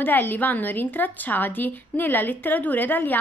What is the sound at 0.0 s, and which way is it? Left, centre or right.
A woman's voice, left.